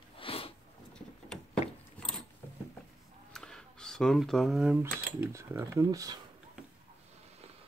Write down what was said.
Sometimes it happens.